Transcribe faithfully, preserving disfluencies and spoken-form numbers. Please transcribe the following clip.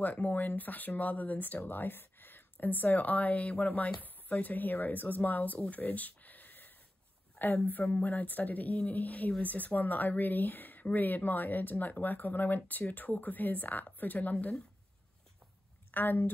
Work more in fashion rather than still life. And so I, one of my photo heroes was Miles Aldridge, um, from when I'd studied at uni. He was just one that I really, really admired and liked the work of, and I went to a talk of his at Photo London. And